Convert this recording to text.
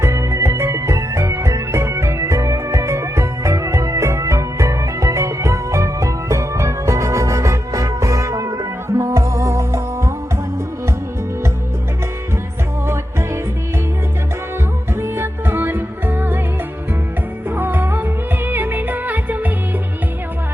ต้องแอบมองมองคนมีเมีย ถ้าโสดใครเสียจะขอเคลียร์ก่อนใคร ของพี่ไม่น่าจะมีเมียไว